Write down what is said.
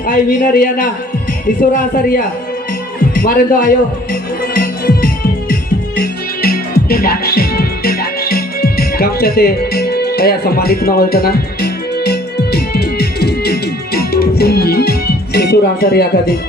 Ai winner yana Isura Hasaria marendo ayo Production. गामचाते आया सम्मानित न होतना। Sunil. Isura Hasaria kaji.